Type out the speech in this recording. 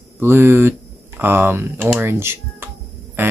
Blue, orange,